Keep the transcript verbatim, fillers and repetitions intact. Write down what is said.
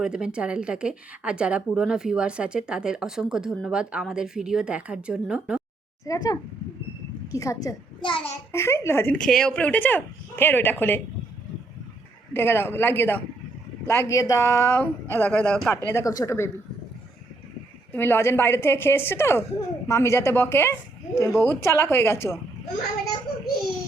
করে দেবেন চ্যানেলটাকে। আর যারা পুরনো ভিউয়ার্স আছে তাদের অসংখ্য ধন্যবাদ আমাদের ভিডিও দেখার জন্য। ঠিক আছে, কি খাচ্ছ? লজেন খেয়ে ওপরে উঠেছ, ফের ওইটা খোলে ঢেকে দাও, লাগিয়ে দাও, লাগিয়ে দাও। এ দেখো, এ দেখো কার্টুন, দেখো ছোটো বেবি। তুমি লজেন বাইরে থেকে খেয়ে এসছো তো, মামি যাতে বকে, তুমি বহুত চালাক হয়ে গেছো।